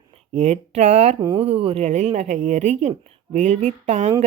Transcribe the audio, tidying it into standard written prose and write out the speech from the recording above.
ஏற்றார் மூதூர் எழில்நகை எறியின் வீழ்வித்தாங்க.